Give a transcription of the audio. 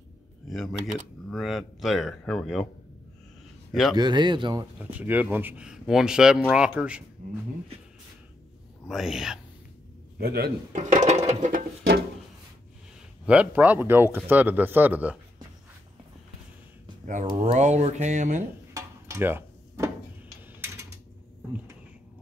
Yeah, let me get right there. Here we go. Yep. Good heads on it. That's a good ones. 1.7 rockers. Mm-hmm. Man. That doesn't. That'd probably go ka-thud-da-thud-da. Got a roller cam in it. Yeah.